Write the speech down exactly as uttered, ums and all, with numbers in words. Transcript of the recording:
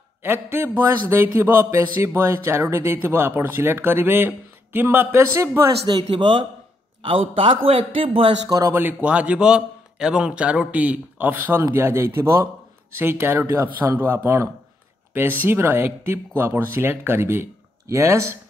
Active voice ଦେଇଥିବ, passive voice ଚାରୋଟି ଦେଇଥିବ, ଆପଣ ସିଲେକ୍ଟ କରିବେ, କିମ୍ବା ପେସିଭ୍ ଭଏସ୍ ଦେଇଥିବ ଆଉ ତାକୁ ଆକ୍ଟିଭ୍ ଭଏସ୍ କର ବୋଲି କୁହାଯିବ ଏବଂ ଚାରୋଟି ଅପସନ୍ ଦିଆଯାଇଥିବ, ସେଇ ଚାରୋଟି ଅପସନ୍ରୁ ଆପଣ ପେସିଭ୍ର ଆକ୍ଟିଭ୍କୁ ଆପଣ ସିଲେକ୍ଟ କରିବେ। ୟେସ୍।